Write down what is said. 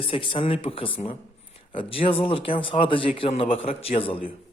%80'lik bir kısmı cihaz alırken sadece ekranına bakarak cihaz alıyor.